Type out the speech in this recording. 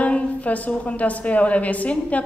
Versuchen, dass wir, oder wir sind dabei,